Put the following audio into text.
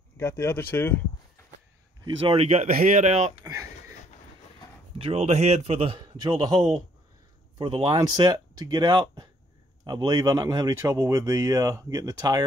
Got the other two. He's already got the head out. Drilled a hole for the line set to get out. I believe I'm not gonna have any trouble with the getting the tire.